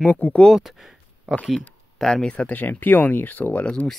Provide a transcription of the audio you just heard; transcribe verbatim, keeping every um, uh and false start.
Mokukót, aki természetesen pionír, szóval az új.